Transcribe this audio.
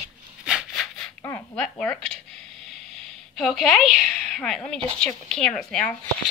Oh, that worked. Okay. Alright, let me just check the cameras now.